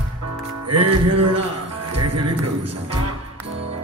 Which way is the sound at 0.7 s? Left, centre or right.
Right.